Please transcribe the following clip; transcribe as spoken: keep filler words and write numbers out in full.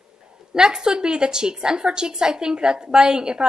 Next would be the cheeks, and for cheeks I think that buying a palette